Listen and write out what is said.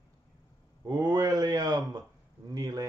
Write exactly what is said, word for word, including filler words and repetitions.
William Nylander.